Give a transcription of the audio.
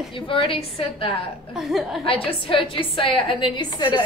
You've already said that. I just heard you say it and then you said it.